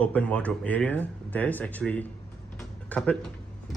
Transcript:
Open wardrobe area. There's actually a cupboard.